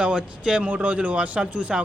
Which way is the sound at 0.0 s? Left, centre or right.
Right.